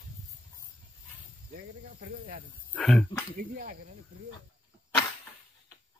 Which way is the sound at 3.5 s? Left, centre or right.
Right.